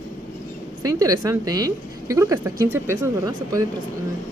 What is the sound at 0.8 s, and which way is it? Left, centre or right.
A woman's voice, centre.